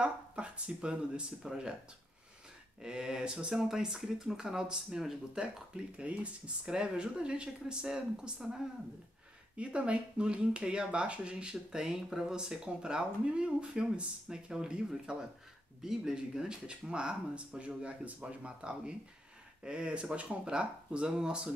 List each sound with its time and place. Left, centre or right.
0.0 s speech: right
2.8 s speech: centre
5.9 s speech: right
9.6 s speech: right